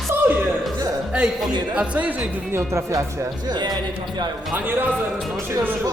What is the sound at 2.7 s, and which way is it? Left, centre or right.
Speech, right.